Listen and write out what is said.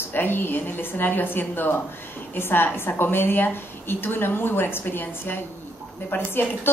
Ahí en el escenario haciendo esa comedia y tuve una muy buena experiencia y me parecía que todo.